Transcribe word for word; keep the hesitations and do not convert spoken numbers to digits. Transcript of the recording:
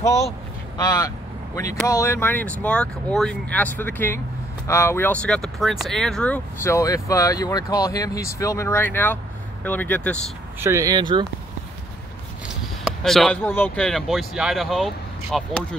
Call. Uh, when you call in, my name's Mark, or you can ask for the King. Uh, we also got the Prince Andrew, so if uh, you wanna call him, he's filming right now. Here, let me get this, show you Andrew. so, Hey guys, we're located in Boise, Idaho, off Orchard.